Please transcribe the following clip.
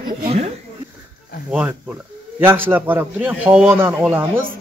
G'oyib bo'ladi. Yaxshilab qarab turing, havodan olamiz.